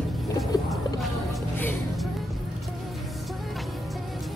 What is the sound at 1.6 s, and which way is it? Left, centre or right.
Music, centre.